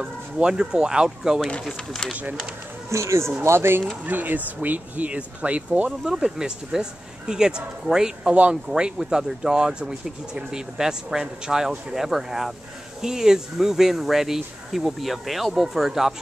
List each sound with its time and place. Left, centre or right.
0.0 s speech: centre
2.9 s speech: right
3.4 s speech: right
4.0 s speech: right
5.9 s speech: centre
8.3 s speech: right
8.7 s speech: centre